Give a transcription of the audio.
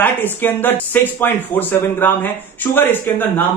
Fat इसके अंदर 6.47 ग्राम है, शुगर इसके अंदर ना।